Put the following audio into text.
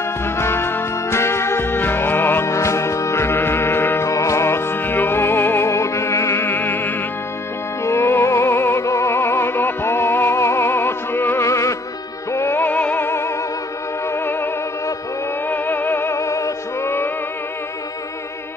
A tutte le nazioni dona la pace, dona la pace.